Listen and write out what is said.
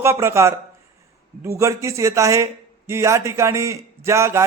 प्रकार उघडकीस येत आहे की या ठिकाणी ज्या.